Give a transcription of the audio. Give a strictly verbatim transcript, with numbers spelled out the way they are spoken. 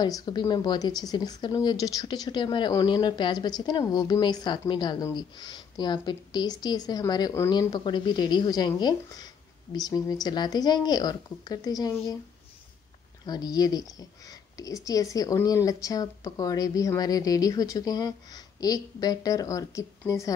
और इसको भी मैं बहुत ही अच्छे से मिक्स कर लूँगी। जो छोटे छोटे हमारे ऑनियन और प्याज बचे थे ना, वो भी मैं एक साथ में डाल दूँगी। तो यहाँ पे टेस्टी ऐसे हमारे ऑनियन पकौड़े भी रेडी हो जाएंगे। बीच बीच में चलाते जाएंगे और कुक करते जाएंगे। और ये देखिए टेस्टी ऐसे ऑनियन लच्छा पकौड़े भी हमारे रेडी हो चुके हैं। एक बैटर और कितने सारे।